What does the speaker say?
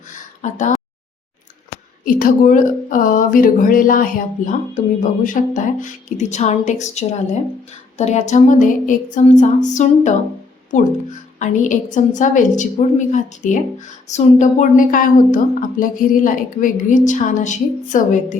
आता इथं गूळ विरघळलेला आहे आपला, तुम्ही बघू शकताय किती छान टेक्स्चर आलं आहे. तर याच्यामध्ये 1 चमचा सुंठ पूड आणि 1 चमचा वेलची पूड मी घातली आहे. सुंठ पूडने काय होतं, आपल्या खिरीला एक वेगळी छान अशी चव येते.